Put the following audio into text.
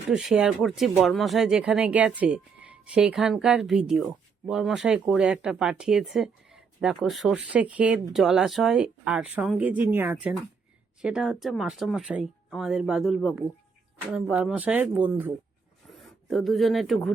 একটু শেয়ার করছি বরমশাই যেখানে গেছে সেইখানকার ভিডিও। বরমশাই করে একটা পাঠিয়েছে। দেখো সর্ষে ক্ষেত, জলাশয়, আর সঙ্গে যিনি আছেন সেটা হচ্ছে মাস্টারমশাই, আমাদের বাদলবাবু, মানে বরমশাইয়ের বন্ধু। তো দুজনে একটু।